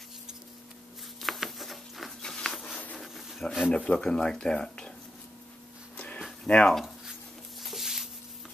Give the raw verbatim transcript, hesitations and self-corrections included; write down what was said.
It'll end up looking like that. Now,